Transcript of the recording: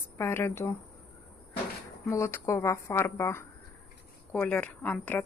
Спереду молоткова фарба, колір антрацит.